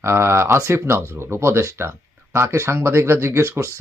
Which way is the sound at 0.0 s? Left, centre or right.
Right.